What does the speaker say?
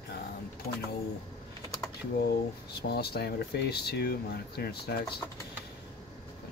0.020 smallest diameter phase 2. I'm on a clearance next.